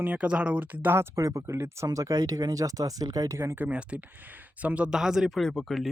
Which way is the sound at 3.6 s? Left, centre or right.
Right.